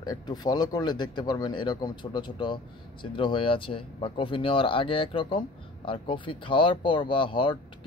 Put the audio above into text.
একটু ফলো করলে দেখতে পারবেন এরকম ছোট ছোট ছিদ্র হয়ে আছে, বা কফি নেওয়ার আগে একরকম আর কফি খাওয়ার পর বা হট।